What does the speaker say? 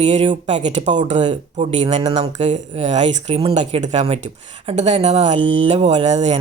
ഈ ഒരു packet powder പൊടിയിൽ നിന്ന് തന്നെ നമുക്ക് ഐസ്ക്രീം ഉണ്ടാക്കിയെടുക്കാൻ പറ്റും. എന്നിട്ട് തന്നെ നല്ല പോലെ.